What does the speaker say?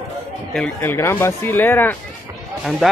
El gran Basil era andar.